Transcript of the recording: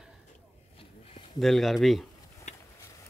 Del Garbí.